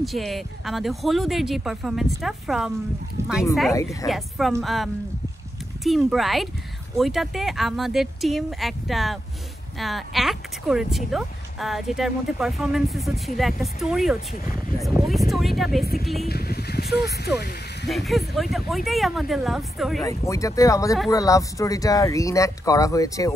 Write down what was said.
যে আমাদের হলুদের যে পারফরমেন্সটা from my side, yes, from team bride, ওইটাতে আমাদের টিম একটা অ্যাক্ট করেছিল, যেটার মধ্যে পারফরমেন্সেসও ছিল, একটা স্টোরিও ছিল। So, ওই স্টোরিটা basically true story, because ওইটাই আমাদের লাভ স্টোরি। ওইটাতে আমাদের পুরো লাভ স্টোরিটা রিইন্যাক্ট করা হয়েছে।